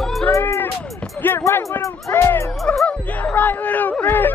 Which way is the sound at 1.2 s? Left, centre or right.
Left.